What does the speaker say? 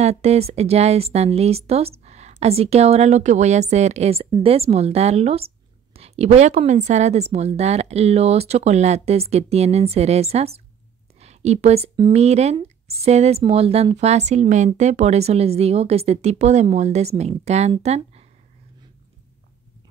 Chocolates ya están listos, así que ahora lo que voy a hacer es desmoldarlos y voy a comenzar a desmoldar los chocolates que tienen cerezas. Y pues miren, se desmoldan fácilmente, por eso les digo que este tipo de moldes me encantan.